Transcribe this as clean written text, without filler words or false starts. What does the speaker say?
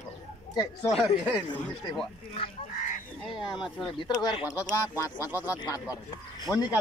ए सरी, मिस्टेक भयो। ए आमा छोरा भित्र गएर घ्वात घ्वात घ्वात घ्वात घ्वात घ्वात घ्वात घ्वात गर्दैछ। म निकाल।